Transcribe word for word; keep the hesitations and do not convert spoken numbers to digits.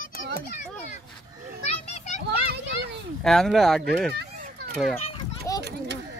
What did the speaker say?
ऐ नु ले अग्गे खड़ोया।